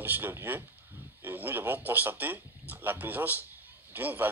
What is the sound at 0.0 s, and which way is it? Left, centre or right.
A man's voice, right.